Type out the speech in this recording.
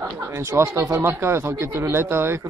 Eins og alltaf þú ferð markaði þá geturðu leitað að einhverjum.